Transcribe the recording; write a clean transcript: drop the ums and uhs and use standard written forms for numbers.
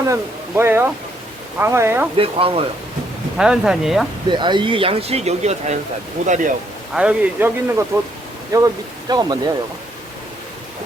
는 뭐예요? 광어예요? 네, 광어요. 자연산이에요? 네, 아 이게 양식, 여기가 자연산. 도다리하고. 아, 여기 있는 거 저건 뭔데요, 이거?